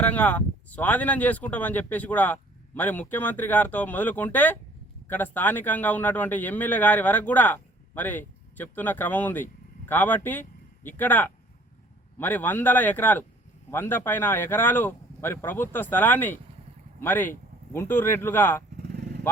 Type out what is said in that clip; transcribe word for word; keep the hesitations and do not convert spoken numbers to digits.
స్వాధీనం చేసుకుంటామని చెప్పేసి కూడా మరి ముఖ్యమంత్రి గారితో మొదలుకుంటే ఇక్కడ స్థానికంగా ఉన్నటువంటి ఎమ్మెల్యే గారి వరకు కూడా మరి చెప్తున్న క్రమం ఉంది. కాబట్టి ఇక్కడ మరి వందల ఎకరాలు, వంద పైన ఎకరాలు మరి ప్రభుత్వ స్థలాన్ని మరి గుంటూరు రెడ్లుగా.